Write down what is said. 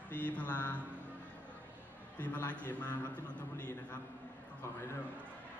ปีพลาเขมาครับที่นนทบุรีนะครับต้องขอไปด้วย